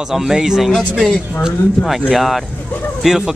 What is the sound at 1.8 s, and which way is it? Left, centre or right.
Speech, centre.